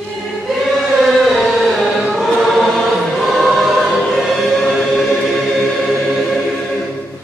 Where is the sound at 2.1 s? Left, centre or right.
Centre.